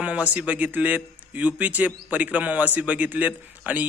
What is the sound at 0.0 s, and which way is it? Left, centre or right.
A man's voice, right.